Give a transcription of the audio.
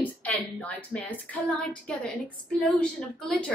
And nightmares collide together in an explosion of glitter.